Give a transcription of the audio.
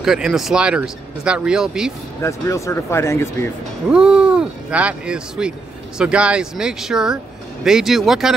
Good. And the sliders, is that real beef? That's real certified Angus beef. Ooh, that is sweet. So guys, make sure they do. What kind